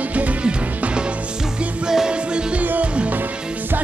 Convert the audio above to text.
Suki plays with Leon.